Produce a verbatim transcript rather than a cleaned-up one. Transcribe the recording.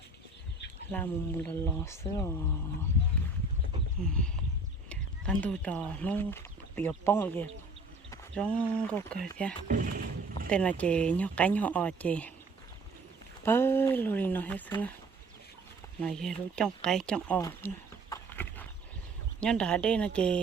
Là một mù lò lò xưa căn tu trò nó bị bông gì giống có cái kia tên là chị nhỏ cái nhỏ chị bơi luôn đi nó hết xưa nó về lúc trong cái trong ọ nhớ đã đây nó chị.